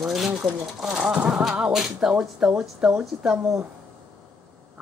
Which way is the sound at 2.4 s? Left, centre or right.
Centre.